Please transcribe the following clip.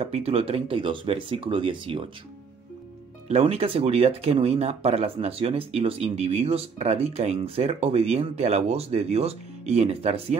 Capítulo 32, versículo 18. La única seguridad genuina para las naciones y los individuos radica en ser obediente a la voz de Dios y en estar siempre